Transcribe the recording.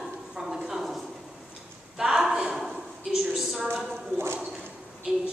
From the comb. By them is your servant warned, and